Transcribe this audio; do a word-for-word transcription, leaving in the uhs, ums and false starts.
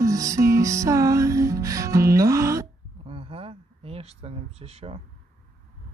Seaside, I'm not. Ага, и что-нибудь еще.